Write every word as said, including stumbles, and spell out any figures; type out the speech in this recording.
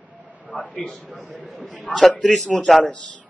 છત્રીસમું ચાલે છે.